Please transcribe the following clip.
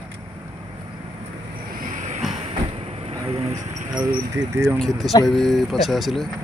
ଆଉ ଦି ଜଣ। କ୍ଷିତୀଶ ଭାଇ ବି ପଛେ ଆସିଲେ।